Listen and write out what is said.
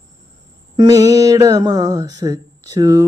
മേടമാസച്ചു.